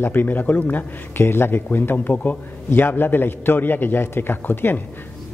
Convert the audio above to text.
La primera columna, que es la que cuenta un poco y habla de la historia que ya este casco tiene.